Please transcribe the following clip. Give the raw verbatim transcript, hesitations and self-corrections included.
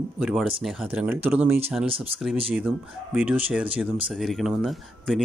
ഒരുപാട് സ്നേഹാദരങ്ങൾ. തുടർന്നും ഈ ചാനൽ സബ്സ്ക്രൈബ് ചെയ്തും വീഡിയോ ഷെയർ ചെയ്തും സഹകരിക്കണമെന്ന് വിനയ.